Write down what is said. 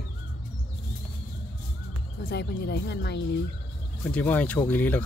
สงสัยเพิ่นจะได้เฮือนใหม่อีหลี เพิ่นสิมาให้โชคอีหลีแล้ว